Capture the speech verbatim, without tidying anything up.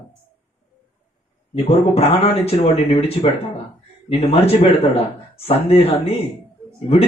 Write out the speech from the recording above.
నీ కొరకు ప్రాణాన్ని ఇచ్చిన వాడు నిన్ను విడిచిపెడతాడా? నిన్ను మర్చిపెడతాడా? సందేహాన్ని విడి.